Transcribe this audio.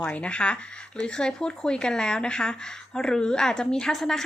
อยๆนะคะ หรือเคยพูดคุยกันแล้วนะคะ หรืออาจจะมีทัศนค